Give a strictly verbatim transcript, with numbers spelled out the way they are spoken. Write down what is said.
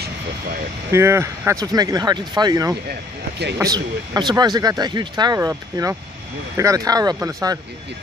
For fire. Yeah, that's what's making it hard to fight, you know. Yeah, I can't get to it. I'm surprised they got that huge tower up, you know. They got a tower up on the side. You, you